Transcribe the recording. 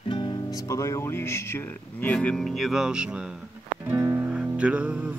Spadają liście, nie wiem, nieważne. Tyle.